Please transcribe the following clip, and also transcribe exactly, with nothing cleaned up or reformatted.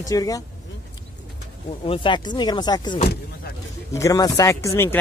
Necha yurgan? O'n sakkizmi, yigirma sakkizmi? Yigirma sakkiz ming.